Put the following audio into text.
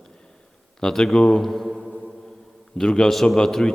Dlatego druga osoba Trójcy.